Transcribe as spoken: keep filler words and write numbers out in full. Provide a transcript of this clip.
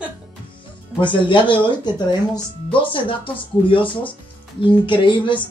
Pues el día de hoy te traemos doce datos curiosos, increíbles.